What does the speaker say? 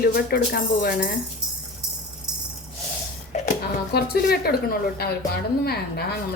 ഉലുവ ഇട്ട് കൊടുക്കാൻ പോവാണ്. കുറച്ച് ഉലുവ ഇട്ട് കൊടുക്കണുള്ളൂ കേട്ടോ, ഒരുപാടൊന്നും വേണ്ട.